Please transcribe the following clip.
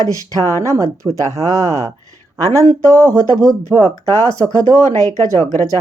అధిష్టానమద్భుతః. అనంతో హుతభుద్భోక్త సుఖదో నైకజోగ్రజ.